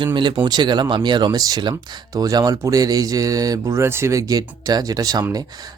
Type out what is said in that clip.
মিলে পৌঁছে গেলাম, আমি আর রমেশ ছিলাম। তো জামালপুরের এই যে বুড়রাজ শিবের গেটটা যেটা সামনে,